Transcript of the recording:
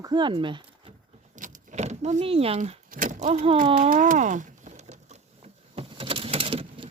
เฮือนแหม บ่มีหยัง โอ้โห